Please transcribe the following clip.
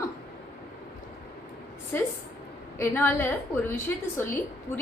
Sis, என்னால் ஒரு விஷயத்த சொல்லி புரிய.